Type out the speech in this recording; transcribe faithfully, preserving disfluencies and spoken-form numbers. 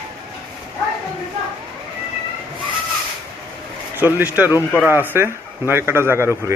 চল্লিশটা রুম করা আছে নয় কাঠা জায়গার উপরে।